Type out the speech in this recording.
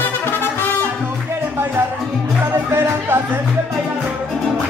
No quieren bailar, la esperanza del bailador.